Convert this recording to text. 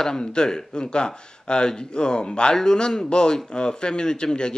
사람들, 그러니까 말로는 뭐 페미니즘.